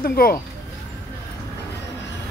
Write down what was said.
तुमको।